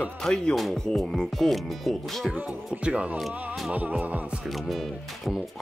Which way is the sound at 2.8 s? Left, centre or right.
Right.